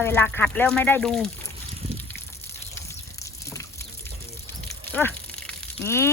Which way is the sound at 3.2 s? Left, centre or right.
Centre.